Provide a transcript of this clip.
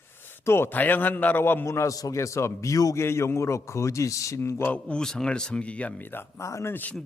또 다양한 나라와 문화 속에서 미혹의 영으로 거짓 신과 우상을 섬기게 합니다. 많은 신.